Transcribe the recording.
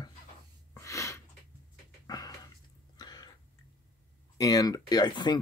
And I think